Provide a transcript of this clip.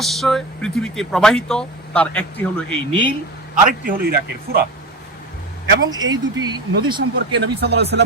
পৃথিবীতে প্রবাহিত, তার একটি হলো এই নীল, আরেকটি হলো ইরাকের ফুরাত। এবং এই দুটি নদী সম্পর্কে নবী সাল্লাল্লাহু আলাইহি সাল্লাম।